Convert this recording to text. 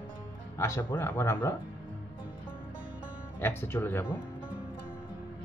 আসার পরে আবার আমরা অ্যাপসে চলে যাব।